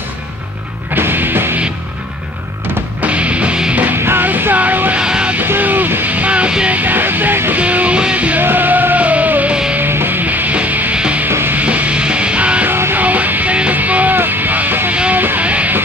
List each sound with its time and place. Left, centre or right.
0.9 s music: right
3.0 s music: right
4.0 s music: right
4.9 s music: centre
5.5 s music: right
6.8 s music: right
7.6 s music: right
9.8 s music: right; by 11.2 s centre
11.2 s music: right
11.6 s music: right
12.6 s music: right
13.0 s music: right